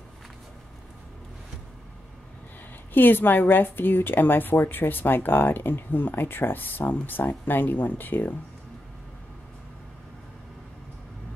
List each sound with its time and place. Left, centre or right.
2.9 s a woman's voice: left